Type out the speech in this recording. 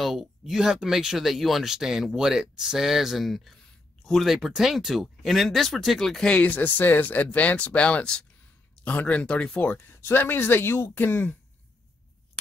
You have to make sure that you understand what it says and who do they pertain to. And in this particular case, it says advanced balance 134. So that means that you can